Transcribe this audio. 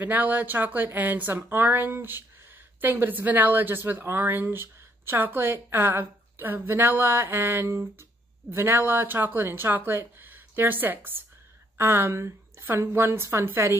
Vanilla, chocolate, and some orange thing, but it's vanilla just with orange, chocolate, vanilla and vanilla, chocolate, and chocolate. There are 6. One's funfetti.